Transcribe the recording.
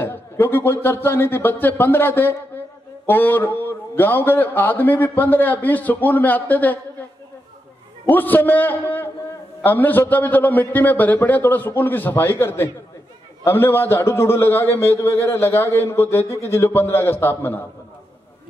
है, क्योंकि कोई चर्चा नहीं थी। बच्चे 15 थे और गांव के आदमी भी 15 या 20 स्कूल में आते थे। उस समय हमने सोचा भी चलो मिट्टी में भरे पड़े, थोड़ा स्कूल की सफाई करते हैं। हमने वहां झाड़ू झूड़ू लगा के, मेज वगैरह लगा के इनको दे दी कि जिलो 15 अगस्त आप मना।